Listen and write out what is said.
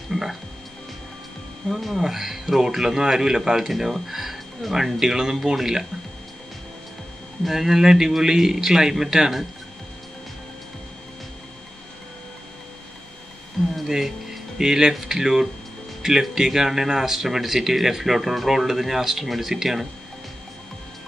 റോട്ടിലൊന്നും ആരുമില്ല, പാലത്തിന്റെ വണ്ടികളൊന്നും പോണില്ല. എന്നാലും നല്ല അടിപൊളി ക്ലൈമറ്റാണ്. അതെ, ഈ ലെഫ്റ്റിലേക്ക് കാണുന്ന ആസ്റ്റർ മെഡിസിറ്റി, ലെഫ്റ്റിലോട്ടുള്ള റോഡുള്ളത് ആസ്റ്റർ മെഡിസിറ്റിയാണ്.